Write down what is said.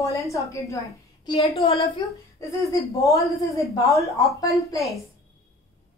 Ball and socket joint. Clear to all of you? This is the ball, this is the bowl, open place.